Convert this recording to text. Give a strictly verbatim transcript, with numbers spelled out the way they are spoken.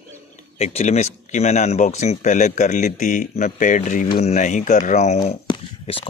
Actually में इसकी मैंने अनबॉक्सिंग पहले कर ली थी, मैं पेड रिव्यू नहीं कर रहा हूँ इसको।